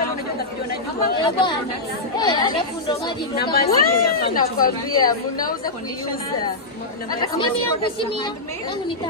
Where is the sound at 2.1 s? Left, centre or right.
Centre.